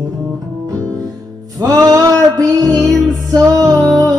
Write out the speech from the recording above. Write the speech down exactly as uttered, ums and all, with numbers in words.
For being so.